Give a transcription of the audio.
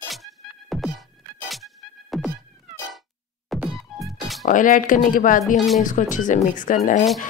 Oil add करने के बाद भी हमने इसको अच्छे से मिक्स करना है।